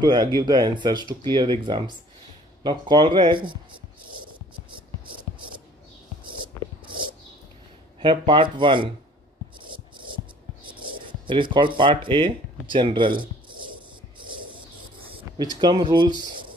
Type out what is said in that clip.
To give the answers to clear the exams. Now COLREGs have part 1. It is called part A general, which come rules.